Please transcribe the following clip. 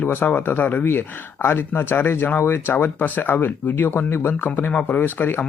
વસાવા તથા રવિએ આ રીતના ચારેય જણાઓએ ચાવજ પાસે આવેલ વિડીયોકોનની બંધ કંપનીમાં પ્રવેશ કરી.